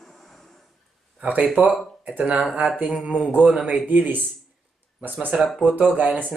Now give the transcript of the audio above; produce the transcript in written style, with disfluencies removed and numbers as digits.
Okay po, ito na ang ating munggo na may dilis. Mas masarap po to gaya ng